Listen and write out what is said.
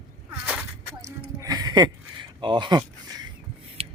อ๋อ